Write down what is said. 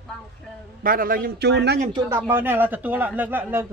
បងភ្លើង បាទឥឡូវខ្ញុំជូនណាខ្ញុំជូន100000នេះឥឡូវទទួលលើកលើក។